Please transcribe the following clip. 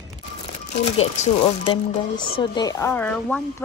We'll get two of them, guys. So they are 120.